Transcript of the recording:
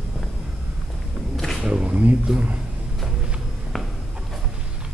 Está bonito.